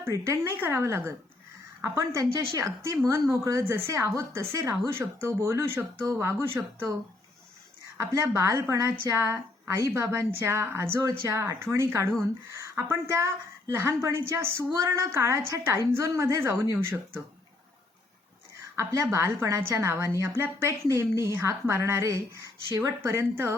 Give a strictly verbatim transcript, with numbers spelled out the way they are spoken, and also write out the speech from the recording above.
Pretend नाही करावं लागत. आपण त्यांच्याशी अगदी मन मोकळं, जसे आहोत तसे राहू शकतो, बोलू शकतो, वागू शकतो. आपल्या बालपणाच्या, आईबाबांच्या, आजोळच्या आठवणी काढून आपण त्या लहानपणीच्या सुवर्ण काळाच्या टाईम झोनमध्ये जाऊन येऊ शकतो. आपल्या बालपणाच्या नावाने, आपल्या पेट नेमनी हाक मारणारे शेवटपर्यंत.